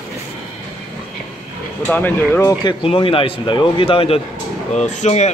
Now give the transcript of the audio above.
그 다음에 이제 이렇게 구멍이 나 있습니다. 여기다가 이제 수정에.